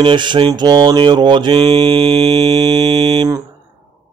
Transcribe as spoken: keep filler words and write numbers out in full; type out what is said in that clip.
الشيطان الرجيم.